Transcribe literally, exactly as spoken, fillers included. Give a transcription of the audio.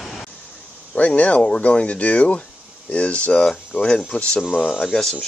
Right now what we're going to do is uh, go ahead and put some, uh, I've got some